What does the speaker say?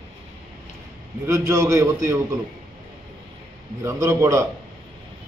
నిరుద్యోగ యువతి యువకులు మీరందరూ కూడా.